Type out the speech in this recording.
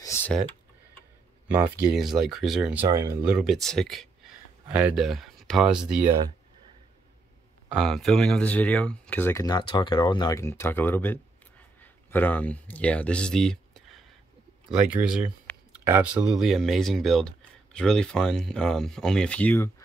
Set Moff Gideon's Lightcruiser, and sorry, I'm a little bit sick. I had to pause the filming of this video because I could not talk at all. Now I can talk a little bit. But yeah, this is the Light Cruiser. Absolutely amazing build. It was really fun. Only a few.